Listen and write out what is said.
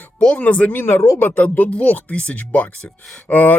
Повна заміна робота до 2000 баксів.